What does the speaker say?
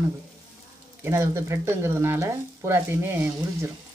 ஏன்னா அது வந்து ப்ரெட்டுங்கிறதுனால பூராத்தையுமே உறிஞ்சிரும்.